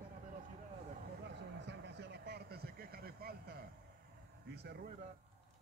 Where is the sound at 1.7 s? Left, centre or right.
Right.